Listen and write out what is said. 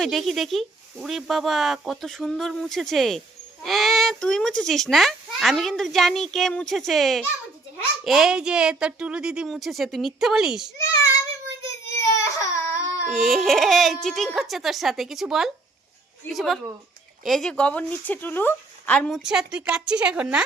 দেখি দেখি, ওরে বাবা কত সুন্দর মুছেছে। তুই মুছেছিস না? আমি কিন্তু জানি কে মুছেছে। এই যে তোর টুলু দিদি মুছেছে, তুই মিথ্যে বলিস? এ চিটিং করছে তোর সাথে। কিছু বল, কিছু বল। এই যে গোবর নিচ্ছে টুলু আর মুছছে, আর তুই কাচ্ছিস এখন না?